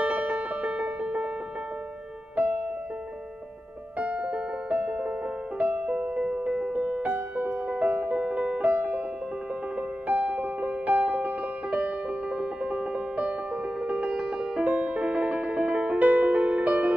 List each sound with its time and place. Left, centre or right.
0.0 s music: right
2.3 s music: right
4.0 s music: right